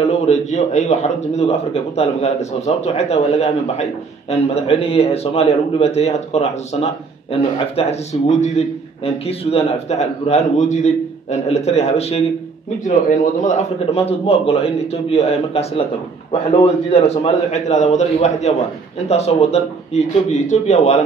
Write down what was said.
Loo wareejiyo ayagoo xarunta Midowga Africa ku taala magaalada Addis Ababa, sababtoo xitaa waa laga aamin baxay. Madaxweynihii Soomaaliya lagu dhibaateeyey hadda kahor xasuusanaa, Cabdifatax Al-Sisi wuu diiday, kii Suudaan Cabdifatax Alburhaan wuu diiday, Eritrea haba sheegin ma jiro. Wadamada Africa dhammaantood ma ogolo in Etoobiya ay markaasi la tago. Waxa loo wada diidana, Soomaalida waxay tirahdaa wadar iyo waaxid yaa waalan, intaasoo wadan iyo Etoobiya waalan.